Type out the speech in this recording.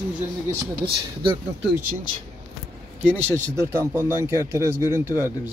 Üzerinde geçmedir. 4.3 inç. Geniş açıdır. Tampondan kerterez görüntü verdi bize.